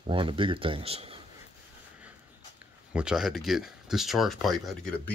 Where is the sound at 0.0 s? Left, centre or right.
Centre.